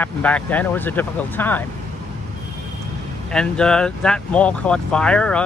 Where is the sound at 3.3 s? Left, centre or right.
Centre.